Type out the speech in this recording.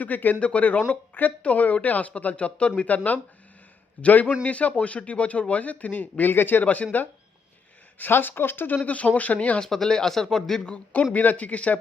কেন্দ্র করে রণক্ষেত্র হয়ে ওঠে হাসপাতাল চত্বর। মৃতার নাম জৈবন্নিশা, 65 বছর বয়সে, তিনি বেলগাছিয়ার বাসিন্দা। শ্বাসকষ্টজনিত সমস্যা নিয়ে হাসপাতালে আসার পর দীর্ঘক্ষণ বিনা চিকিৎসায়